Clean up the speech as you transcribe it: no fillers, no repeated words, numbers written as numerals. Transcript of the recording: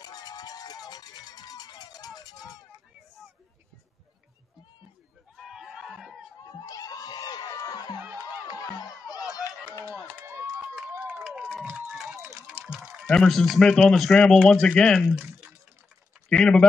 Emerson Smith on the scramble once again. Gain of about